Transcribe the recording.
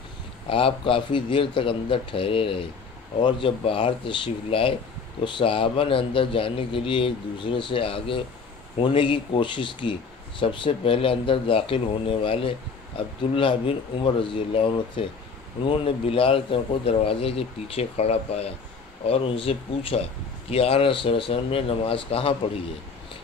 आप काफ़ी देर तक अंदर ठहरे रहे और जब बाहर तशरीफ़ लाए तो सहाबा ने अंदर जाने के लिए एक दूसरे से आगे होने की कोशिश की। सबसे पहले अंदर दाखिल होने वाले अब्दुल्लाह बिन उमर रज़ी अल्लाह अन्हु थे। उन्होंने बिलाल को दरवाज़े के पीछे खड़ा पाया और उनसे पूछा कि आ रसूल ने नमाज़ कहाँ पढ़ी है?